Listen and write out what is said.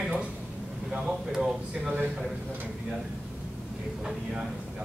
Menos, digamos, pero $100 para mí es una cantidad que podría.